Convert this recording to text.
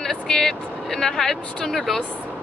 Es geht in einer halben Stunde los.